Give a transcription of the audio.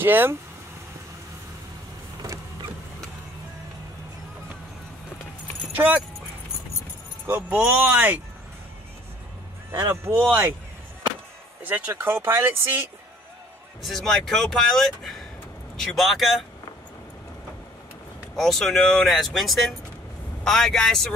Jim. Truck. Good boy. And a boy. Is that your co-pilot seat? This is my co-pilot, Chewbacca, also known as Winston. All right, guys, so